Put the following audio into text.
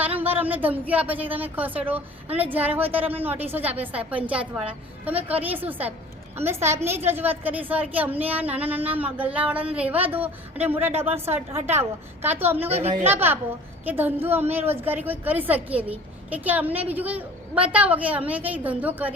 વારંવાર અમને ધમકીઓ આપે છે કે તમે ખસેડો, અને જ્યારે હોય ત્યારે અમને નોટિસો જ આપે સાહેબ પંચાયતવાળા. તો અમે કરીએ શું સાહેબ? અમે સાહેબને એ જ રજૂઆત કરી સર કે અમને આ નાના નાના ગલ્લાવાળાને રહેવા દો અને મોટા દબાણ હટાવો, કાં તો અમને કોઈ વિકલ્પ આપો કે ધંધો અમે રોજગારી કોઈ કરી શકીએ એવી, કે અમને બીજું કંઈ બતાવો કે અમે કંઈ ધંધો કરી.